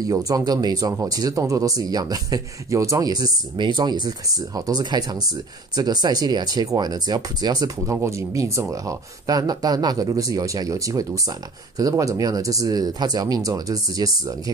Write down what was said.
有装跟没装吼，其实动作都是一样的，有装也是死，没装也是死，哈，都是开场死。这个塞西莉亚切过来呢，只要是普通攻击命中了哈，当然娜可露露是有机会读闪了。可是不管怎么样呢，就是他只要命中了，就是直接死了。你可以。